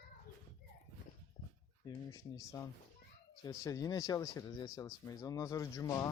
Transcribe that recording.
23 Nisan. Yine çalışırız ya çalışmayız. Ondan sonra Cuma.